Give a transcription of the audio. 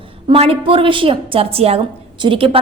മണിപ്പൂർ വിഷയം ചർച്ചയാകും. ചുരുക്കി.